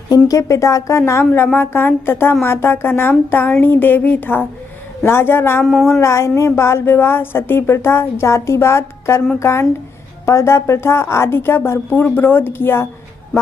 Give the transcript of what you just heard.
इनके पिता का नाम रमाकांत तथा माता का नाम तारिणी देवी था। राजा राममोहन राय ने बाल विवाह, सती प्रथा, जातिवाद, कर्मकांड, पर्दा प्रथा आदि का भरपूर विरोध किया।